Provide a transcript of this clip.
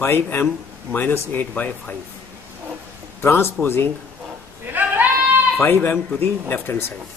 5m minus 8 by 5. Transposing 5m to the left hand side.